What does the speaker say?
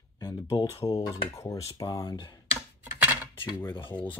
And the bolt holes will correspond to where the holes